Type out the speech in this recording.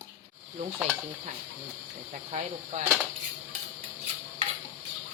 ลงใส่ขิงไข่นี่ใส่ตะไคร้ลงไป